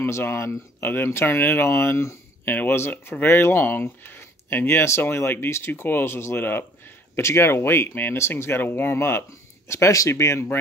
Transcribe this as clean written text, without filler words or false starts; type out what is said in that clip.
Amazon of them turning it on, and it wasn't for very long. And yes, only like these two coils was lit up, but you got to wait, man. This thing's got to warm up, especially being brand.